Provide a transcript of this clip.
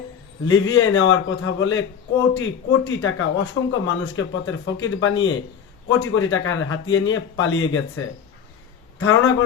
লিবিয়ায় নেওয়ার কথা বলে কোটি কোটি টাকা অসংখ্য মানুষকে পথের ফকির বানিয়ে কোটি কোটি টাকা হাতিয়ে নিয়ে পালিয়ে গেছে। ধারণা।